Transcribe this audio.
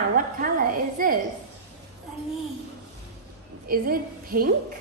What color is this? Is it pink?